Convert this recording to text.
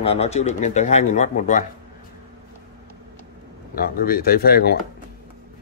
Là nó chịu đựng lên tới 2000W một loa. Đó, quý vị thấy phê không ạ?